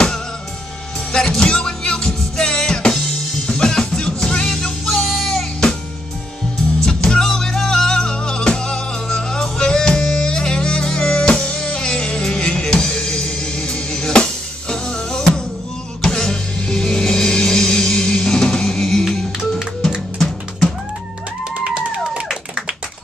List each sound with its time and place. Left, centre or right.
1.1 s music: centre
6.8 s music: centre